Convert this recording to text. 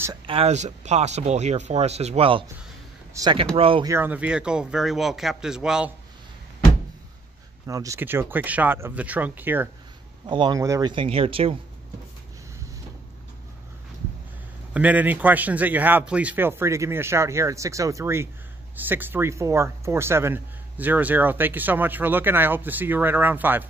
As possible here for us as well. Second row here on the vehicle, very well kept as well. And I'll just get you a quick shot of the trunk here along with everything here too. Amid any questions that you have, please feel free to give me a shout here at 603-634-4700. Thank you so much for looking. I hope to see you right around 5.